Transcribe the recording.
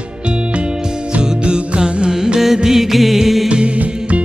සුදු කන්ද දිගේ.